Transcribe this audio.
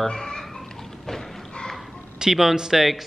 T-bone steaks.